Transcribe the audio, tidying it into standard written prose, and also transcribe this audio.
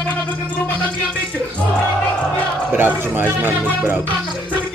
Brabo demais, mano, muito brabo.